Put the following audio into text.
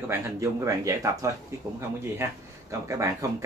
Các bạn hình dung các bạn dễ tập thôi chứ cũng không có gì ha. Còn các bạn không.